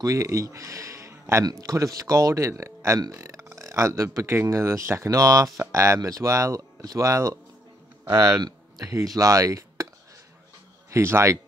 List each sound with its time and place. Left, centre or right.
0.0 s speech: right
8.4 s a sound: right
8.9 s speech: right
10.9 s speech: right